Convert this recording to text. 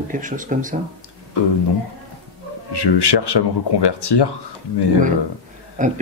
Quelque chose comme ça? Non. Je cherche à me reconvertir, mais... Ouais.